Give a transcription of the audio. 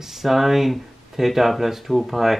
Sine theta plus 2 pi.